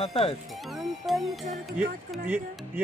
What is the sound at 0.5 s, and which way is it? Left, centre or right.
Music, centre.